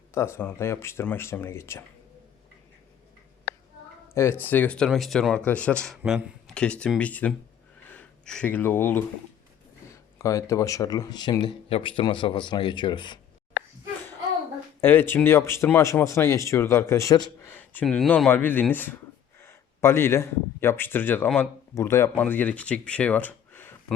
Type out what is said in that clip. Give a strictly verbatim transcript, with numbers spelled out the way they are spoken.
Daha sonra da yapıştırma işlemine geçeceğim. Evet, size göstermek istiyorum arkadaşlar. Ben kestim, biçtim. Şu şekilde oldu. Gayet de başarılı. Şimdi yapıştırma safhasına geçiyoruz. Evet, şimdi yapıştırma aşamasına geçiyoruz arkadaşlar. Şimdi normal bildiğiniz bali ile yapıştıracağız. Ama burada yapmanız gerekecek bir şey var.